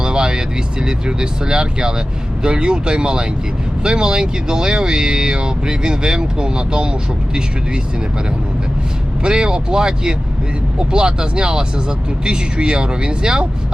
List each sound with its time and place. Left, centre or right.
0.0 s speech: centre
9.2 s speech: right